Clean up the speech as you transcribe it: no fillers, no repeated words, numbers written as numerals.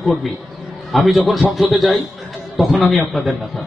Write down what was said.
কর্মী। আমি যখন সংসদে যাই তখন আমি আপনাদের নেতা।